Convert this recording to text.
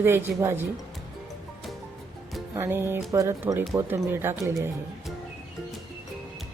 द्यायची भाजी आणि परत थोडी कोथिंबीर टाकलेली आहे.